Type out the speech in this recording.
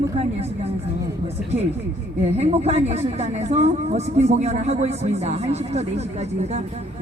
행복한 예술단에서 버스킹, 예, 행복한 예술단에서 버스킹 공연을 하고 있습니다. 1시부터 4시까지니까.